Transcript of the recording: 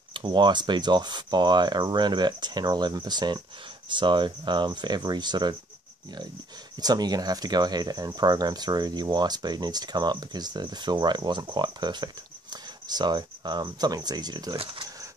Wire speed's off by around about 10 or 11%. So for every sort of, you know, it's something you're going to have to go ahead and program through. The wire speed needs to come up because the fill rate wasn't quite perfect. So something that's easy to do.